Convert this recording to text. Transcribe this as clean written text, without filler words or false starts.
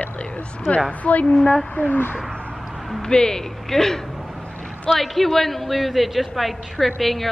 Loose, but it's like nothing big. Like he wouldn't lose it just by tripping or